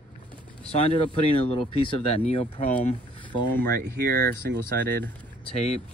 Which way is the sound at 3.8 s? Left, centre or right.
Right.